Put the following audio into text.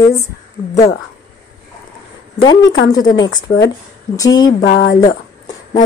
Is the. Then we come to the next word, jibala. Now